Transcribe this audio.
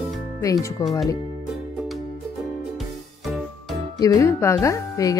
వేయించుకోవాలి. ఇవి బాగా వేగాయి.